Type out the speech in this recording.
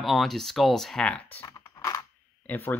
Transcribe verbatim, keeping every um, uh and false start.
Onto Skull's hat. And for